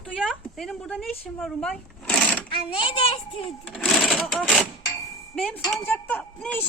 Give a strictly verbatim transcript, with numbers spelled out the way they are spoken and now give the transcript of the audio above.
Ya benim burada ne işim var Umay? Anneyi değiştirdim. Aa, benim sancakta ne işim?